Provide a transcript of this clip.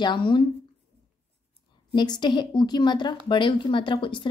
जामुन। Next है ऊ की मात्रा, बड़े ऊ की मात्रा को इस तरह।